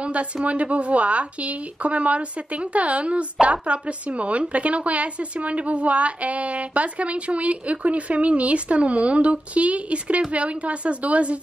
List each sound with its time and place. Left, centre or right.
0.0 s a woman's voice: right